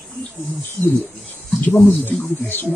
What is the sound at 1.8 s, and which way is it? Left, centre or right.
Speech, left.